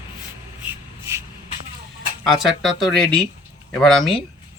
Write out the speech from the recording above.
আচারটা তো রেডি। এবার আমি